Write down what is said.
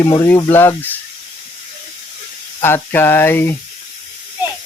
Murillo Vlogs at kay